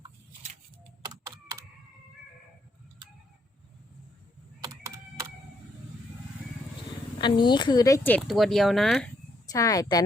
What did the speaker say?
อันนี้คือได้7ตัวเดียวนะ ใช่แต่